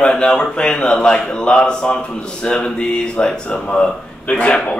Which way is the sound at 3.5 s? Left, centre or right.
Left.